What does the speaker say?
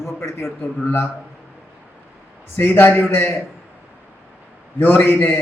രൂപപ്പെടുത്തിയെടുത്തുകൊണ്ടുള്ള സെയ്താലിയുടെ ലോറിയിലെ.